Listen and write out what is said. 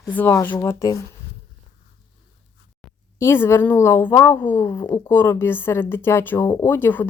зважувати. І звернула увагу у коробі серед дитячого одягу.